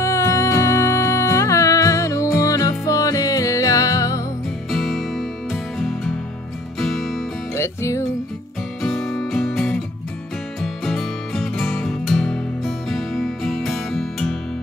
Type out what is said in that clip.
I don't wanna fall in love with you.